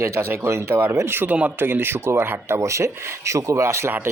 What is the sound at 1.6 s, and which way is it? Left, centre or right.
Speech, right.